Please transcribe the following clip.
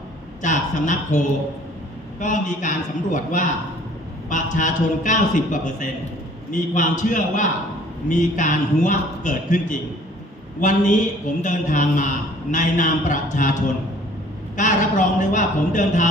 จากสำนักโพล ก็มีการสำรวจว่า ประชาชน 90 กว่าเปอร์เซ็นต์ มีความเชื่อว่ามีการฮั้วเกิดขึ้นจริง วันนี้ผมเดินทางมาในนามประชาชน กล้ารับรองได้ว่าผมเดินทาง